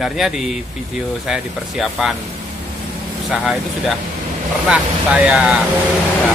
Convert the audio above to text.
Sebenarnya di video saya di persiapan usaha itu sudah pernah saya.